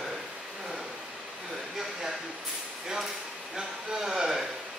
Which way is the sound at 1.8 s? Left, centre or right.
Centre.